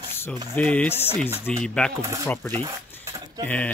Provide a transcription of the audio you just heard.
So this is the back of the property.